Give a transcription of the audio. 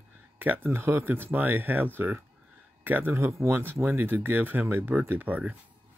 Captain Hook and Smiley Hauser. Captain Hook wants Wendy to give him a birthday party.